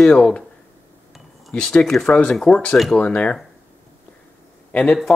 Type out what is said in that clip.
Chilled, you stick your frozen Corkcicle in there, and it